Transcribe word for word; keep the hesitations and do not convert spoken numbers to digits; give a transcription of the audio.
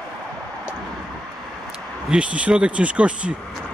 Jeśli środek ciężkości